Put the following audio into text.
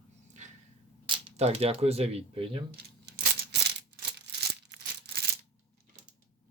Так, дякую за відповіді.